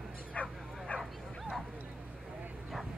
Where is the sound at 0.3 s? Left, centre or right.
Left.